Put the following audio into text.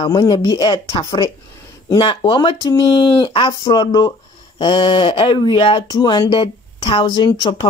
Wɔanya bi ɛretafere na wɔatumi afrɔ do awia 200,000 chopper.